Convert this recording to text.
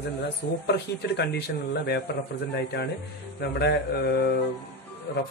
Super heated കണ്ടീഷനിലുള്ള vapour refrigerant ആയിട്ടാണ് നമ്മുടെ.